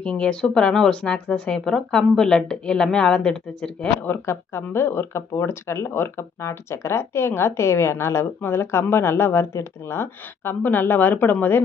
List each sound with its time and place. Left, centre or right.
0.0 s speech: centre
4.3 s speech: left